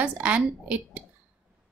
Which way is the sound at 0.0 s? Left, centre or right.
Right.